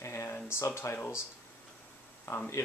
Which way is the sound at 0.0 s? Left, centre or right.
Left.